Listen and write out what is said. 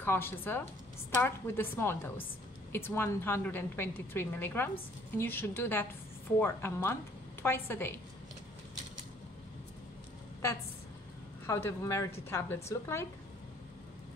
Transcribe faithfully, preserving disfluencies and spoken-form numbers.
Cautious of, start with the small dose. It's one hundred twenty-three milligrams, and you should do that for a month, twice a day. That's how the Vumerity tablets look like.